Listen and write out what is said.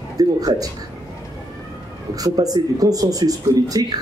Démocratique. Donc, il faut passer du consensus politique.